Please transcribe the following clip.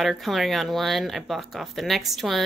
Watercoloring on one, I block off the next one.